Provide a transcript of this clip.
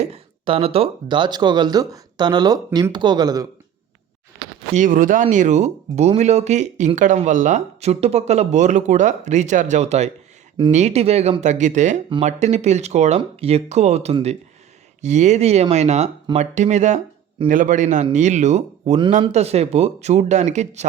తనతో దాచుకోగలదు, తనలో నింపుకోగలదు. ఈ వృధా నీరు భూమిలోకి ఇంకడం వల్ల చుట్టుపక్కల బోర్లు కూడా రీఛార్జ్ అవుతాయి. నీటి వేగం తగ్గితే మట్టిని పీల్చుకోవడం ఎక్కువ అవుతుంది. ఏది ఏమైనా మట్టి మీద నిలబడిన నీళ్లు ఉన్నంతసేపు చూడ్డానికి.